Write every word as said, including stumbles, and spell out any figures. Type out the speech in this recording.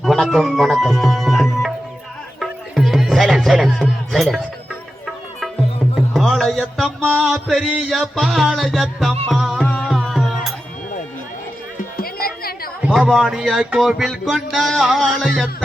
வணக்கம் வணக்கம். Silence silence silence. Palayathamma பெரிய பாளையத்தம்மா, பவானியாய் கோவில் கொண்ட ஆலயத்த.